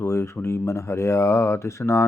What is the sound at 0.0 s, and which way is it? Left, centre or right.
Speech, left.